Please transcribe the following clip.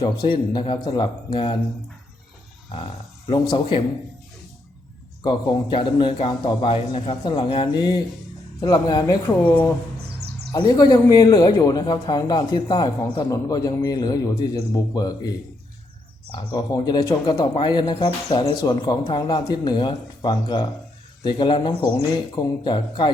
จบสิ้นนะครับสำหรับงาน ลงเสาเข็ม ก็คงจะดำเนินการต่อไปนะครับสำหรับงานนี้สำหรับงานแมคโคร อันนี้ก็ยังมีเหลืออยู่นะครับ ทางด้านทิศใต้ของถนนก็ยังมีเหลืออยู่ที่จะบุกเบิกอีก ก็คงจะได้ชมกันต่อไปนะครับ แต่ในส่วนของทางด้านทิศเหนือฝั่งก็ติดกับลำน้ำโขงนี้คงจะใกล้